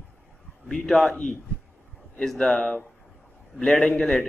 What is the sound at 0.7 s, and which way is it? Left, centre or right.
Speech, centre.